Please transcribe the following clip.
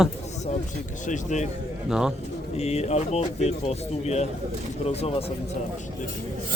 Samczyk 6 dych. No. I almonty po stówie i brązowa samica 3 dychy.